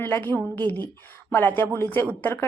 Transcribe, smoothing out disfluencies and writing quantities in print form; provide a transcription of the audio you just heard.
घेऊन गेली. मला त्या मुलीचे उत्तर.